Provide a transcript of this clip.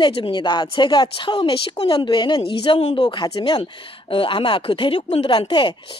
줍니다. 제가 처음에 19년도에는 이 정도 가지면 아마 그 대륙분들한테